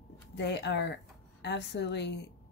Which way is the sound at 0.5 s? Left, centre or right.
Left.